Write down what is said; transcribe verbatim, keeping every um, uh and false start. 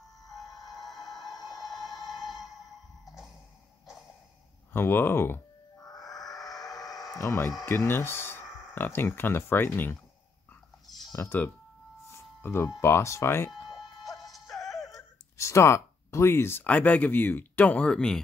Hello. Oh my goodness. That thing's kind of frightening. I have to... The boss fight? Stop! Please, I beg of you, don't hurt me.